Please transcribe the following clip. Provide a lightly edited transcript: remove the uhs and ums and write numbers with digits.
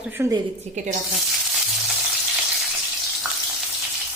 রসুন দিয়ে দিচ্ছি কেটে রাখা।